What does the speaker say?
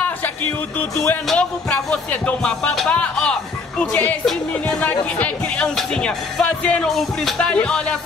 Já que o Dudu é novo, pra você dou uma babá, ó. Porque esse menino aqui é criancinha, fazendo o freestyle, olha.